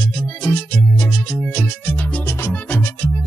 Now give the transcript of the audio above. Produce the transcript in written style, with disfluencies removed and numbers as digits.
(no speech)